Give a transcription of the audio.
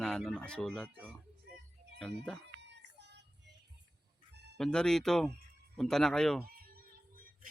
Na ano nakasulat. Oh. Ganda. Ganda rito. Punta na kayo.